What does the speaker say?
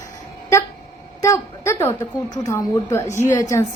တပ်တော်တစ်ခုထူထောင်ဖို့အတွက်ရည်ရွယ်ကြံ